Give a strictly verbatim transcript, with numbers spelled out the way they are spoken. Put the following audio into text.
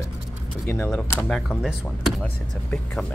We're getting a little comeback on this one, unless it's a big comeback.